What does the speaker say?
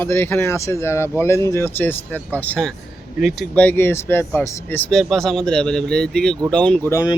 আমাদের এখানে আছে যারা বলেন যে হচ্ছে স্পেয়ার পার্টস, হ্যাঁ, ইলেকট্রিক বাইকে স্পেয়ার পার্টস আমাদের অ্যাভেলেবেল। এইদিকে গোডাউনের।